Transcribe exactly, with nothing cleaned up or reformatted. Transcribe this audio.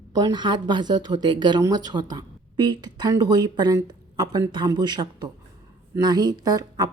पण हात भाजत होते, गरमच होता. पीठ थंड होईपर्यंत आपण थांबू शकतो, नाही तर.